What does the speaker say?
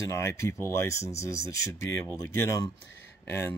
deny people licenses that should be able to get them. And